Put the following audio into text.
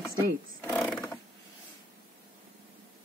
States.